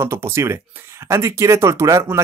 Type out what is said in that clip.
Pronto posible. Andy quiere torturar una